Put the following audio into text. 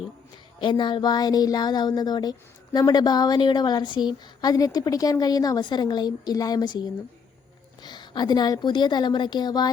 എന്നാൽ വായനയില്ലാതാവുന്നതോടെ നമ്മുടെ ഭാവനയുടെ വളർച്ചയും അതിനെത്തിപ്പിടിക്കാൻ കഴിയുന്ന അവസരങ്ങളെയും ഇല്ലായ്മ ചെയ്യുന്നു. അതിനാൽ പുതിയ തലമുറയ്ക്ക്.